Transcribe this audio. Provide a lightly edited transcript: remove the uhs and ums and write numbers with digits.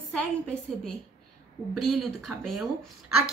Conseguem perceber o brilho do cabelo. Aqui.